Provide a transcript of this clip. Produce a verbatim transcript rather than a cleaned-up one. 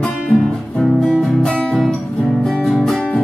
(no speech)